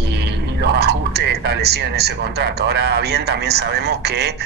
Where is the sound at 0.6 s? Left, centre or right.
Right.